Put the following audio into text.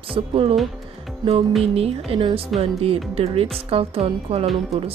10 nomini announcement di The Ritz-Carlton, Kuala Lumpur.